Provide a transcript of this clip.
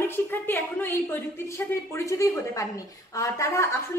অনেক শিক্ষার্থী এখনো এই প্রযুক্তির সাথে পরিচিতই হতে পারেনি। তারা আসলে।